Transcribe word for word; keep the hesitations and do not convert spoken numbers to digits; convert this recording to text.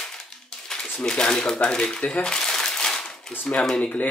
इसमें क्या निकलता है देखते हैं। इसमें हमें निकले।